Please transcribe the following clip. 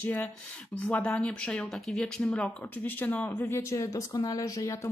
Gdzie władanie przejął taki wieczny mrok. Oczywiście no, wy wiecie doskonale, że ja to